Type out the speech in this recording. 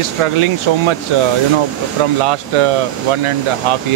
Struggling so much, from last 1.5 year.